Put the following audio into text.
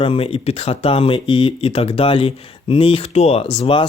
і під хатами, і так далі. Ніхто з вас.